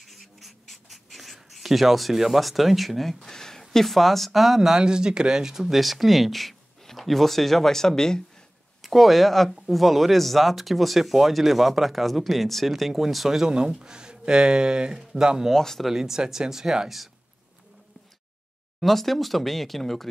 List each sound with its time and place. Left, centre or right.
0.0 s writing: centre
3.7 s speech: centre
8.8 s speech: centre
15.5 s speech: centre
15.9 s speech: centre
18.8 s speech: centre